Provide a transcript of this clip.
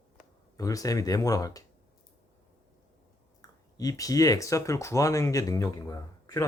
여길 쌤이 네모라고 할게. 이 B의 x좌표를 구하는 게 능력인 거야. 필요한.